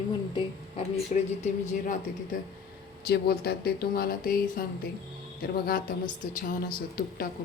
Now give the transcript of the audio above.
म्हणते, कारण इकडे जिथे मी जे राहते तिथं जे बोलतात ते तुम्हाला तेही सांगते. तर बघा, आता मस्त छान असं तूप टाकून.